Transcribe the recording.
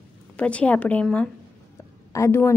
પછી આપણે એમાં આદુ અને